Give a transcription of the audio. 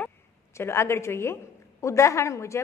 ચલો આગળ જોઈએ. ઉદાહરણ મુજબ.